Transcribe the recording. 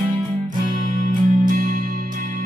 (no speech)